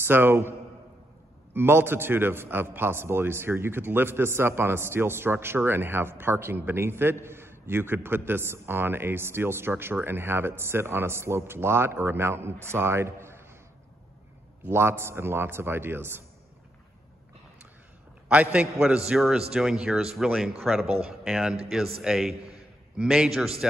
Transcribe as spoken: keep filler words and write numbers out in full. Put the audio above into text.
So multitude of, of possibilities here. You could lift this up on a steel structure and have parking beneath it. You could put this on a steel structure and have it sit on a sloped lot or a mountainside. Lots and lots of ideas. I think what Azure is doing here is really incredible and is a major step.